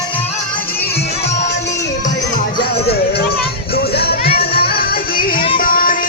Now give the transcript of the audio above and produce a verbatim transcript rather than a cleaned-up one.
नाही पाणी बाई माझ्या ग, दुधात नाही पाणी.